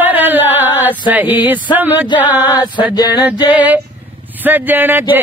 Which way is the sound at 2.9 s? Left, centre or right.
Left.